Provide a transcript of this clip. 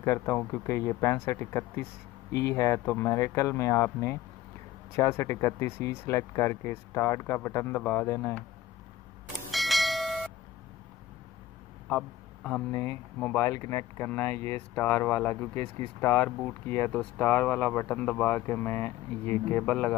करता हूँ क्योंकि ये 6531E है, तो मेरेकल में आपने 6631E select करके स्टार्ट का बटन दबा देना है। अब हमने मोबाइल कनेक्ट करना है ये स्टार वाला, क्योंकि इसकी स्टार बूट की है तो स्टार वाला बटन दबा के मैं ये केबल लगा।